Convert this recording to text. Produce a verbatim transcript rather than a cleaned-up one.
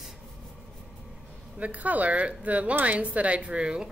The color, the lines that I drew.